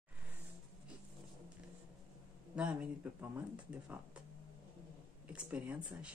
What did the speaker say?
Noi am venit pe pământ, de fapt, experiența și